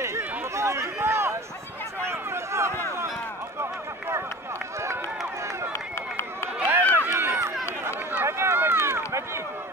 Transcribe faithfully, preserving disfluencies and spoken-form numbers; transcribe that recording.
Ouais, Madi. Très bien, Madi. Madi.